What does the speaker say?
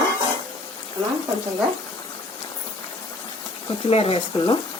మనం కొంచెంగా కొత్తిమీర వేసుకుందాం.